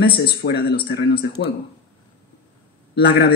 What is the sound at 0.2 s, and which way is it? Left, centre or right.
Speech, left.